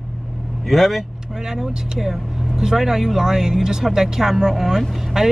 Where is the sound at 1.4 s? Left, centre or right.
Centre.